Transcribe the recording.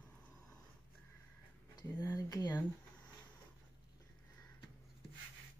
Do that again.